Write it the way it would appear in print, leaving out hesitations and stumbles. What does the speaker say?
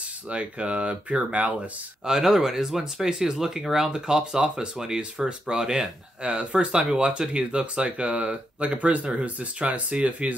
Like pure malice. Another one is when Spacey is looking around the cop's office when he's first brought in. The first time you watch it, he looks like a prisoner who's just trying to see if he's